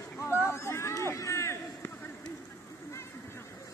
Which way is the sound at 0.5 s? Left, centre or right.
Left.